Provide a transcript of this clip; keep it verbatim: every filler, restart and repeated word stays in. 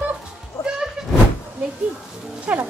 लेती चलो।